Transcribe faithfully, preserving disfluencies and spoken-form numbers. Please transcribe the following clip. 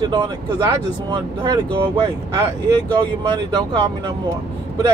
On it, because I just wanted her to go away. I, here go your money, don't call me no more. But